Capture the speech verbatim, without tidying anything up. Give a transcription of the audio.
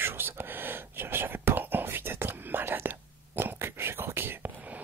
Chose. J'avais pas envie d'être malade, donc j'ai croqué.